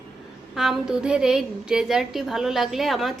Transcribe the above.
আম দুধের এই ডেজার্টটি ভালো লাগলে আমার